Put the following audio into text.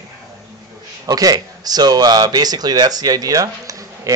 Okay, so basically that's the idea.